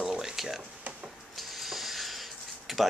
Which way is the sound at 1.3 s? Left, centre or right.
Centre.